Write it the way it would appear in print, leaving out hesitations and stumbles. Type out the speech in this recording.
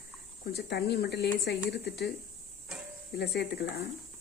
கொஞ்சம் தண்ணி மட்டும் லேசாக இருத்துட்டு இதில் சேர்த்துக்கலாம்.